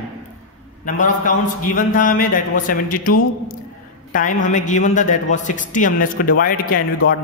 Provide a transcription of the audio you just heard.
Number of counts given था हमें, that was 72। Time हमें गिवन था, that was 60। हमने इसको डिवाइड किया and we got.